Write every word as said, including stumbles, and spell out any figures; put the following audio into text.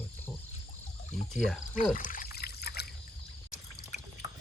อีเจียเออ